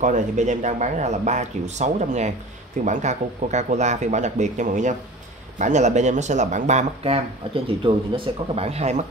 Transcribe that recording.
Con này thì bên em đang bán ra là 3.600.000, phiên bản Coca-Cola, phiên bản đặc biệt nha mọi người nha. Bản này là bên em nó sẽ là bản 3 mắt cam, ở trên thị trường thì nó sẽ có cái bản 2 mắt.